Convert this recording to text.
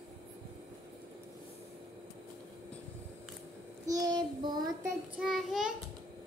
ये बहुत अच्छा है।